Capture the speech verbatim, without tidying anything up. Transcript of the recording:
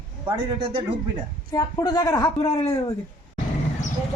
বাড়ির এটাতে ঢুকবি না। এক ফুটো জায়গার হাফ।